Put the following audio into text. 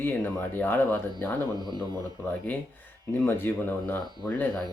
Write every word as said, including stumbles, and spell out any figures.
ಕ್ರಿಯೆಯನ್ನು ಮಾಡಿ ಆಳವಾದ ಜ್ಞಾನವನ್ನು ಹೊಂದುವ ಮೂಲಕವಾಗಿ ನಿಮ್ಮ ಜೀವನವನ್ನು ಒಳ್ಳೆಯದಾಗಿ.